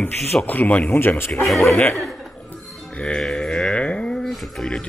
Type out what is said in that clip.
ピザ来る前に飲んじゃいますけどね、これね。ちょっと入れて。